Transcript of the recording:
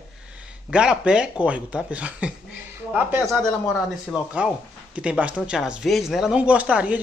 Garapé é córrego, tá, pessoal? Apesar dela morar nesse local, que tem bastante áreas verdes, né? Ela não gostaria de